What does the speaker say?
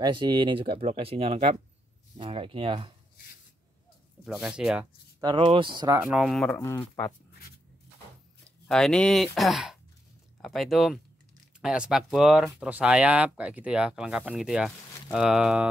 Esi ini juga blok esinya lengkap. Nah, kayak gini ya. Blok esi ya. Terus rak nomor 4. Nah, ini apa itu kayak spakbor, terus sayap kayak gitu ya, kelengkapan gitu ya.